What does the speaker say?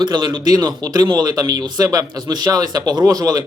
Викрали людину, утримували там її у себе, знущалися, погрожували.